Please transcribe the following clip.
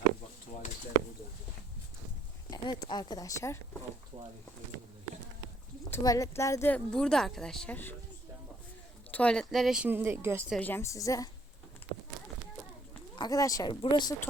Hadi bak, tuvaletler burada. Evet arkadaşlar. Halk tuvaletleri burada işte. Tuvaletler de burada arkadaşlar. Tuvaletlere şimdi göstereceğim size. Arkadaşlar, burası.